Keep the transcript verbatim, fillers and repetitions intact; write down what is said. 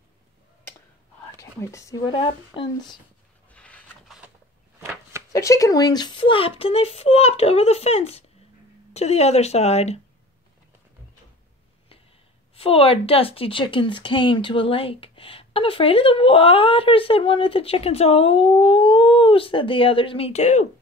Oh, I can't wait to see what happens. Their chicken wings flapped and they flopped over the fence to the other side. Four dusty chickens came to a lake. I'm afraid of the water, said one of the chickens. Oh, said the others, me too.